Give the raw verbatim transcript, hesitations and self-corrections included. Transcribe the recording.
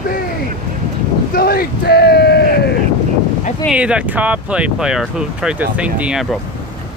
Be deleted! I think he's a cosplay player who tried to sing Dean Ambrose.